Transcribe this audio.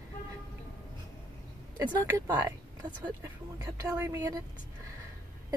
It's not goodbye. That's what everyone kept telling me, and it's